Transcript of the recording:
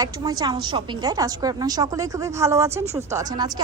Back to my channel shopping guide. আজকে আপনারা সকলেই খুবই ভালো আছেন, সুস্থ আছেন। আজকে